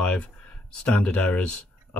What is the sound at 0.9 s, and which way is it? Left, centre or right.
Speech, left.